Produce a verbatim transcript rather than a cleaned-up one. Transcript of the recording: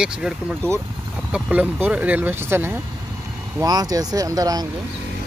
एक से डेढ़ किलोमीटर दूर आपका पालमपुर रेलवे स्टेशन है। वहाँ जैसे अंदर आएंगे।